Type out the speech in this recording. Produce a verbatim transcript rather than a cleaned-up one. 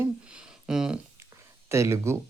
Telugu.